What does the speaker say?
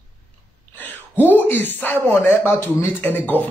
Who is Simon Ekpa to meet any government?